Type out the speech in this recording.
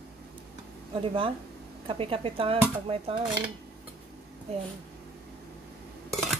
O, diba? Kape-kape time pag may time. Ayan.